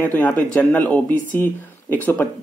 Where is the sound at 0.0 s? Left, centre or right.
Left.